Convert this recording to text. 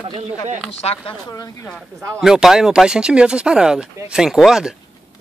Tá vendo meu pé? No saco, tá chorando aqui já. Meu pai sente medo dessas paradas. Sem corda?